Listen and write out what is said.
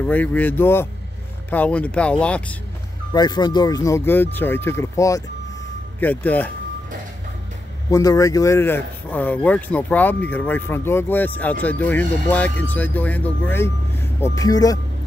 Right rear door, power window, power locks. Right front door is no good, so I took it apart. Got window regulator that works, no problem. You got a right front door glass, outside door handle black, inside door handle gray or pewter.